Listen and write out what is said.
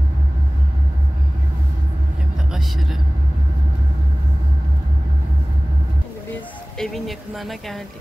Hem de aşırı. Şimdi biz evin yakınlarına geldik.